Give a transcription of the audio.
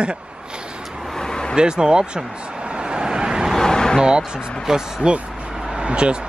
There's no options. No options, because look, just